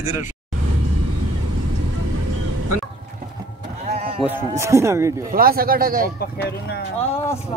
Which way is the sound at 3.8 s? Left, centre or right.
Centre.